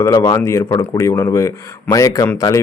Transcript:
வாந்தி ஏற்படக்கூடிய உணர்வு, மயக்கம், தலை.